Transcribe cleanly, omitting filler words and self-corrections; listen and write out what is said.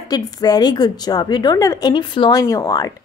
Did very good job. You don't have any flaw in your art.